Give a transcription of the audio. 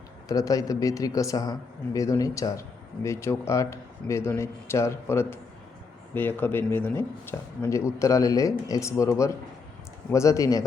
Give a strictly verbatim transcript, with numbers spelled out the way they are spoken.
तर आता इथं बे त्रिक सहा आणि बे दोन्ही चार, बे चौक आठ, बे दोन्ही चार, परत बे एक बे बे दोन्ही चार, म्हणजे उत्तर आलेले आहे एक्स बरोबर वजा तीन.